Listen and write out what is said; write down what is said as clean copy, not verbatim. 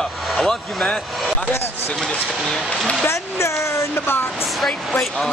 I love you, Matt. Yeah. Sigma gets in here. Bender in the box. Right, wait.